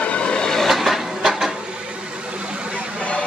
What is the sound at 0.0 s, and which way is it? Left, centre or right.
Vehicle, left.